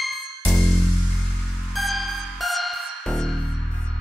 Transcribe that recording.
(no speech)